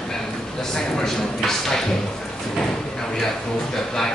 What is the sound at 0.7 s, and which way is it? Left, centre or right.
Speech, centre.